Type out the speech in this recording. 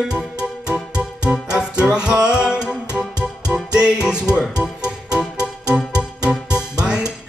After a hard day's work, might.